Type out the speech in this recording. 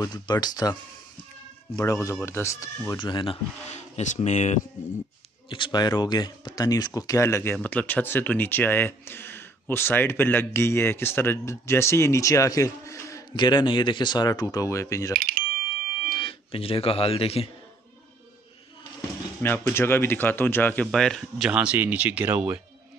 Birds था बड़ा ज़बरदस्त, वो जो है ना इसमें एक्सपायर हो गए। पता नहीं उसको क्या लगे, मतलब छत से तो नीचे आए, वो साइड पे लग गई है किस तरह, जैसे ये नीचे आके गिरा ना, ये देखे सारा टूटा हुआ है पिंजरा। पिंजरे का हाल देखें, मैं आपको जगह भी दिखाता हूँ जाके बाहर जहाँ से ये नीचे गिरा हुआ है।